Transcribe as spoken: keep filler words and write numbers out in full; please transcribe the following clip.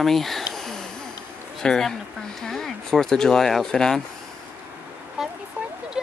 Mommy, her She's having a fun time. fourth of July outfit on. Happy fourth of July.